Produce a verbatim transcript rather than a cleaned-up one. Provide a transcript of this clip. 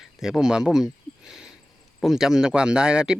แต่ผมว่าผม ผมจำความได้ก็ที่